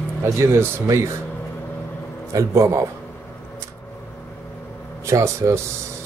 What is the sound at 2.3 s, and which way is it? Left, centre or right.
Speech, right.